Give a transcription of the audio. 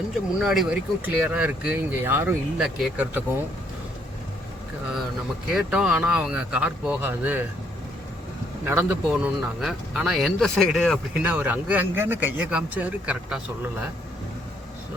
கொஞ்சம் முன்னாடி வரைக்கும் கிளியராக இருக்குது. இங்கே யாரும் இல்லை கேட்குறதுக்கும். நம்ம கேட்டோம், ஆனால் அவங்க கார் போகாது, நடந்து போகணுன்னாங்க. ஆனால் எந்த சைடு அப்படின்னு அவர் அங்கே அங்கேன்னு கையை காமிச்சாரு, கரெக்டாக சொல்லலை. ஸோ.